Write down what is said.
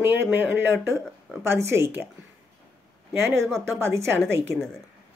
തുണി മേളിലോട്ട് പതിച്ച് തയ്ക്കാം. ഞാനിത് മൊത്തം പതിച്ചാണ് തയ്ക്കുന്നത്.